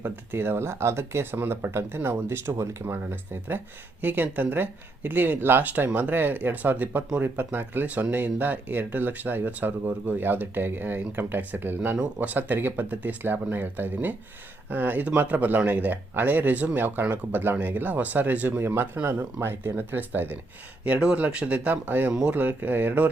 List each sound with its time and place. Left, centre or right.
0.0 s speech: right
2.5 s speech: right
4.0 s speech: right
18.6 s speech: right
22.1 s speech: centre
22.4 s speech: right